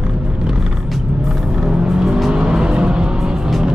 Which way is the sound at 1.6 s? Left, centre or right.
Centre.